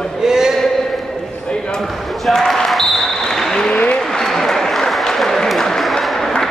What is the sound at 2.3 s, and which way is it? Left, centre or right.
Basketball bounce, centre.